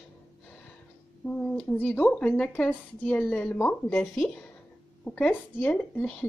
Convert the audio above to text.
نزيدو عندنا كاس ديال الماء دافي وكاس ديال الحليب.